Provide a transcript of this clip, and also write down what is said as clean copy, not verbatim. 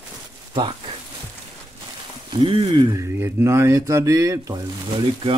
Tak. Jedna je tady, to je veliká.